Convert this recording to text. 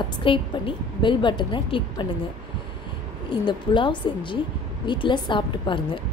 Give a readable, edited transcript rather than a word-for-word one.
Subscribe பண்ணி bell பட்டனை click பண்ணுங்கள். இந்த புலாவ் செஞ்சு வீட்டில் சாப்பிட்டு பாருங்கள்.